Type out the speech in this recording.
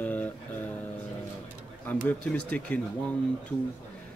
I'm very optimistic in 1, 2.